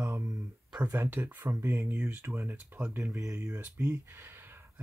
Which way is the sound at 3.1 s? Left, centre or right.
Right.